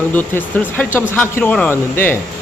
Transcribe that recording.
강도 테스트는 8.4kg가 나왔는데.